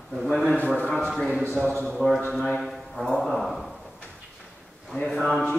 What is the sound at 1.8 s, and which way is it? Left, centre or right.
Speech, centre.